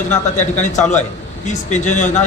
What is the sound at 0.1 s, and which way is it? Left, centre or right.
Speech, left.